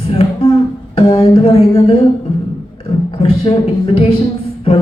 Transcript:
ശ്രമം എന്ന് പറയുന്നത് കുറച്ച് ഇൻവിറ്റേഷൻസ് പോലെ.